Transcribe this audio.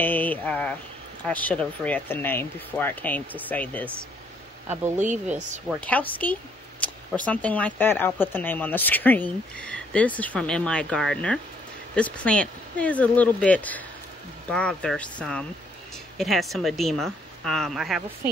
I should have read the name before I came to say this. I believe it's Workowski or something like that. I'll put the name on the screen. This is from M.I. Gardner. This plant is a little bit bothersome. It has some edema. I have a